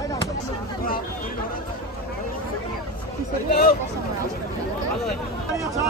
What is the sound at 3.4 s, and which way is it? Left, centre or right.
Speech, left.